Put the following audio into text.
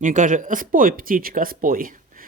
Він каже: "Спой, птичка, спой".